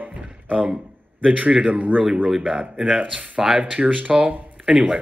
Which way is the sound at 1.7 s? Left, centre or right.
Right.